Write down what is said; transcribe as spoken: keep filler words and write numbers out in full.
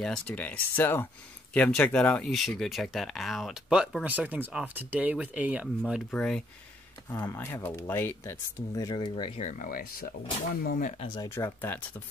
Yesterday. So if you haven't checked that out, you should go check that out. But we're gonna start things off today with a Mudbray. Um, I have a light that's literally right here in my way. So one moment as I drop that to the